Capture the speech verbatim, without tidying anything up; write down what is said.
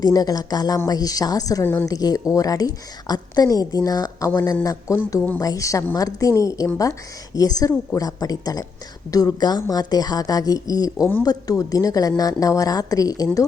ದಿನಗಳ ಕಾಲ ಮಹಿಷಾಸುರನೊಂದಿಗೆ ಹೋರಾಡಿ ಹತ್ತನೇ ದಿನ ಅವನನ್ನು ಕೊಂದು ಮಹಿಷಮರ್ದಿನಿ ಎಂಬ ಹೆಸರು ಕೂಡ ಪಡಿತಾಳೆ ದುರ್ಗಾ ಮಾತೆ. ಹಾಗಾಗಿ ಈ ಒಂಬತ್ತು ದಿನಗಳನ್ನು ನವರಾತ್ರಿ ಎಂದು.